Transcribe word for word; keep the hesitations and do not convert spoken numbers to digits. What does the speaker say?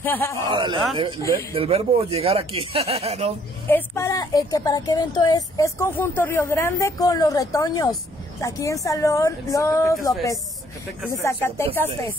Órale, de, de, del verbo llegar aquí. ¿No? Es para, eh, que para qué evento es, es Conjunto Río Grande con Los Retoños. Aquí en Salón Los López. Zacatecas Fest. Zacatecas Fest.